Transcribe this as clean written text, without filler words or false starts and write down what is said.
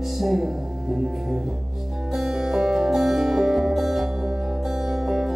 Sailed and kissed.